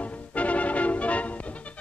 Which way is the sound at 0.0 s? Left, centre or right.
Left.